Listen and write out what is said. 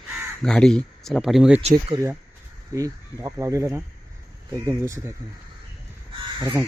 गाडी. चला, पाठीमागे चेक करूया की लॉक लावलेला ना तो एकदम व्यवस्थित आहे की नाही. खरं सांगतो.